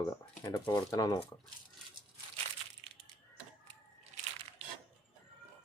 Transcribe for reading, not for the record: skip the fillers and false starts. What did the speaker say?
അതിന്റെ പ്രവർത്തനം നോക്കാം.